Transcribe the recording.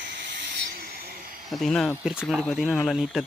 பார்த்தீங்கன்னா பிரித்து முன்னாடி பார்த்தீங்கன்னா நல்லா நீட்டாக.